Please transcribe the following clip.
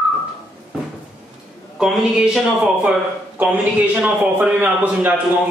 Communication of offer, communication of offer भी मैं आपको समझा चुका हूं।